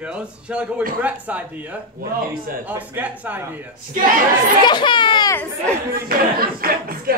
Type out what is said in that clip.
Girls, shall I go with Brett's idea? What he said. Or Sket's idea? Sket's! Sket's!